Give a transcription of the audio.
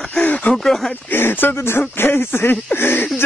Oh God, something told Casey.